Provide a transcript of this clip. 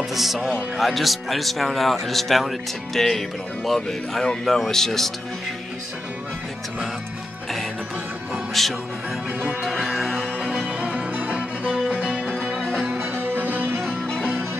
The song. I just found out. I just found it today, but I love it. I don't know. It's just picked him up and I put him on my shoulder and we walked around.